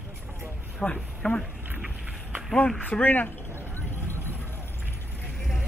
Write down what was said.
Come on, come on. Come on, Sabrina.